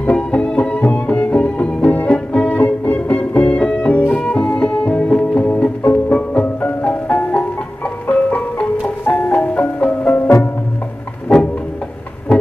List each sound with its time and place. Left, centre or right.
0.3 s music: left
2.6 s music: left
6.1 s music: left
9.5 s music: left
10.1 s music: left